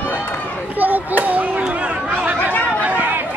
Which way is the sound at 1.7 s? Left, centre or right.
Right.